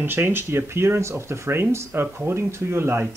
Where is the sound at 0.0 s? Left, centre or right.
Right.